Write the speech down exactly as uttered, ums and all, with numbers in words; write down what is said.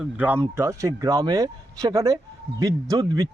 গ্রামটা, সেই গ্রামে সেখানে বিদ্যুৎ।